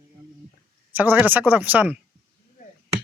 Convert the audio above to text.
Sakko dak, sakko dak pusan.